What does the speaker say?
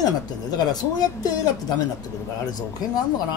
画になってるんだよ。だからそうやって映画ってダメになってくるから、あれ続編があんのかな。